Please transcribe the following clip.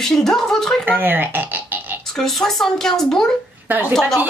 Fil d'or vos trucs là? Parce que 75 boules. Non, je l'ai pas payé.